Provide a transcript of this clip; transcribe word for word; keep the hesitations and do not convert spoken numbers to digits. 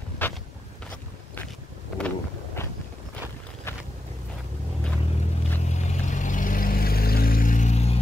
Ooh.